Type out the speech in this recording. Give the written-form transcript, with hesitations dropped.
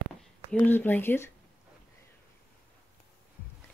You want a blanket?